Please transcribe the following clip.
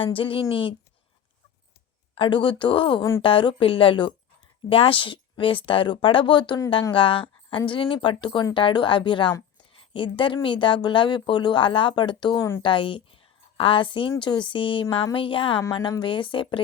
అంజలిని అడుగుతూ ఉంటారు పిల్లలు. డాష్ వేస్తారు. పడబోతుండగా అంజలిని పట్టుకుంటాడు అభిరామ్. ఇద్దరి మీద గులాబీ పూలు అలా పడుతూ ఉంటాయి. ఆ సీన్ చూసి మామయ్య మనం వేసే.